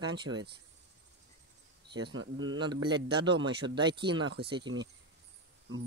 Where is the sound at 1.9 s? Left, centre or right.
Centre.